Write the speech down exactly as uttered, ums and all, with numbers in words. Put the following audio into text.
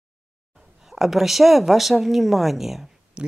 Обращаю ваше внимание,